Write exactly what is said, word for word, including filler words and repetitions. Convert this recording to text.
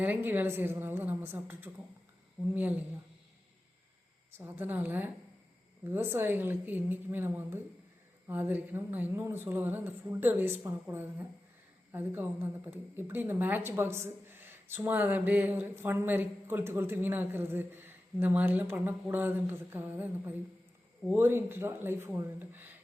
இறங்கி வேலை செய்கிறதுனால தான் நம்ம சாப்பிட்டுட்ருக்கோம். உண்மையாக இல்லைங்களா? ஸோ அதனால் விவசாயிகளுக்கு என்றைக்குமே நம்ம வந்து ஆதரிக்கணும். நான் இன்னொன்று சொல்ல வரேன், அந்த ஃபுட்டை வேஸ்ட் பண்ணக்கூடாதுங்க. அதுக்காக வந்து அந்த பதிவு. எப்படி இந்த மேட்ச் பாக்ஸு சும்மா அதை அப்படியே ஒரு ஃபன் மாதிரி கொளுத்தி கொளுத்தி வீணாக்குறது, இந்த மாதிரிலாம் பண்ணக்கூடாதுன்றதுக்காக தான் இந்த பதிவு. ஓரியன்டாக, லைஃப் ஓரியன்ட்.